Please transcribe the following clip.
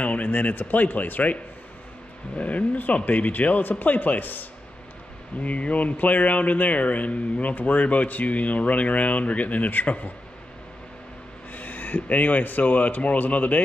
And then it's a play place, right? And it's not baby jail, it's a play place. You go and play around in there, and we don't have to worry about you, you know, running around or getting into trouble. Anyway, so tomorrow's another day.